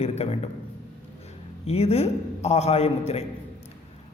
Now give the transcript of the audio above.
இருக்க வேண்டும். இது ஆகாய முத்திரை.